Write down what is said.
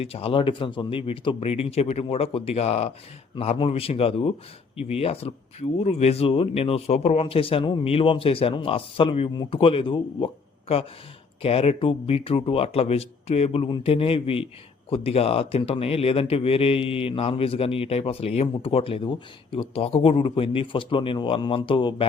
చాలా డిఫరెన్స్ ఉంది. వీటితో బ్రీడింగ్ చేపించడం కూడా కొద్దిగా నార్మల్ విషయం కాదు. ఇవి అసలు ప్యూర్ వెజ్. నేను సూపర్ వామ్స్ వేసాను, మీల్ వామ్స్ వేసాను, అస్సలు ఇవి ముట్టుకోలేదు. ఒక్క క్యారెట్, బీట్రూట్ అట్లా వెజిటేబుల్ ఉంటేనే ఇవి కొద్దిగా తింటున్నాయి. లేదంటే వేరే ఈ నాన్ వెజ్ కానీ ఈ టైప్ అసలు ఏం ముట్టుకోవట్లేదు. ఇక తోక కూడా ఊడిపోయింది. ఫస్ట్లో నేను 1 మంత్.